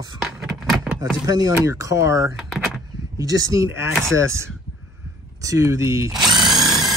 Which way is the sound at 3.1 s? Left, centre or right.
Centre.